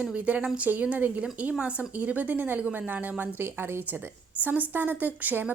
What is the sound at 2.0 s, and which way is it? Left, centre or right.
Speech, right.